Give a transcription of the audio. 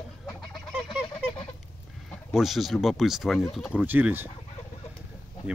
Больше из любопытства они тут крутились. И